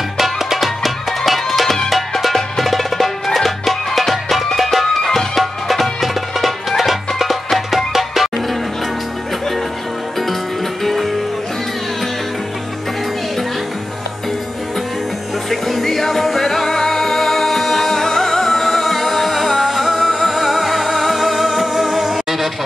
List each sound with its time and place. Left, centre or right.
0.2 s music: centre
4.8 s music: centre
5.3 s music: centre
10.8 s music: centre
15.5 s music: centre
18.6 s music: centre